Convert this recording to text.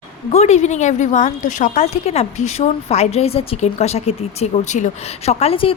Good evening everyone. তো সকাল থেকে না ভীষণ ফ্রাইড রাইস আর চিকেন কষা খেতে ইচ্ছে করছিল। সকালে যেহেতু